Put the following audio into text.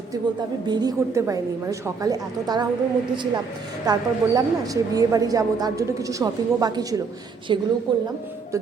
সত্যি বলতে আমি বেরই করতে পারিনি, মানে সকালে এত তাড়াহুড়োর মধ্যে ছিলাম। তারপর বললাম না সে বিয়ে বাড়ি যাবো, তার জন্য কিছু শপিংও বাকি ছিল, সেগুলোও করলাম। তো।